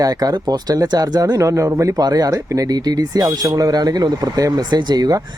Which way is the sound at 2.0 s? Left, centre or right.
Right.